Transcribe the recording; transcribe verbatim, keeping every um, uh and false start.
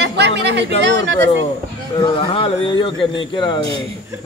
Después miras el video y no te pero, pero ajá, le dije yo que ni siquiera de...